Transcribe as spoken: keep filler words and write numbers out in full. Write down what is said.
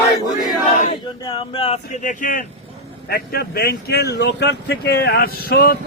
এই জন্য আমরা আজকে দেখেন একটা ব্যাংকের লকার থেকে আটশো।